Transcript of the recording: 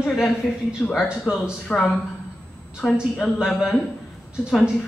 152 articles from 2011 to 20.